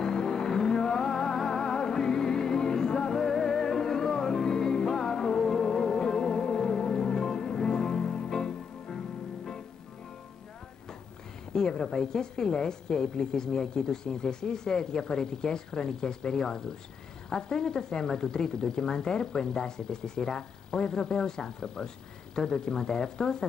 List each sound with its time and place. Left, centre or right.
0.0 s music: centre
11.5 s a woman's voice: centre